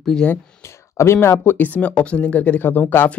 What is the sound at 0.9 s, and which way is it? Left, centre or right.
Speech, left.